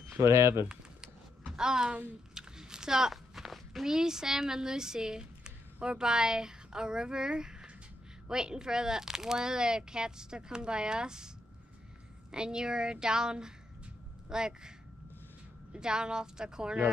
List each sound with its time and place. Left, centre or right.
1.6 s speech: centre
2.3 s walk: centre
3.8 s a woman's voice: centre
15.7 s a woman's voice: centre